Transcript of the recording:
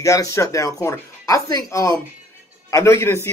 You got to shut down corner. I think I know you didn't see.